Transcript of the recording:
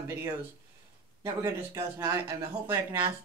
Videos that we're going to discuss, and hopefully I can ask.